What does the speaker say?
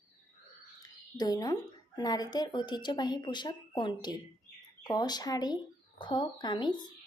2 নং, নারীদের ঐতিহ্যবাহী পোশাক কোনটি? ক শাড়ি, খ কামিজ।